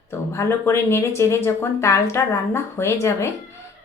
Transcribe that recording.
তো ভালো করে নেড়ে চেড়ে যখন তালটা রান্না হয়ে যাবে,